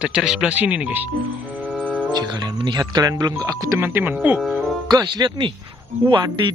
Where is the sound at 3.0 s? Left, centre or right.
Right.